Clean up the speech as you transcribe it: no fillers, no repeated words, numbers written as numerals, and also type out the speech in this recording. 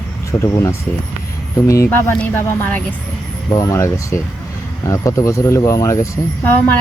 ছোট বোন আছে। তুমি? বাবা নেই, বাবা মারা গেছে। বাবা মারা গেছে। কত বছর হলো বাবা মারা গেছে? বাবা মারা।